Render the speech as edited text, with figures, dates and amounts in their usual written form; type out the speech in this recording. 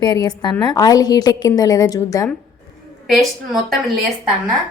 Prepare చేస్తాను. Oil heat ఎక్కిందో లేదో చూద్దాం. పేస్ట్ మొత్తం లేస్తాను.